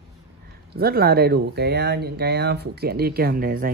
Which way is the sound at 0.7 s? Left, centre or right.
Right.